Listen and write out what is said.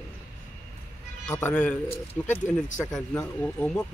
قطعنا التنقيط، لأن ديك الساعة كان عندنا أمور.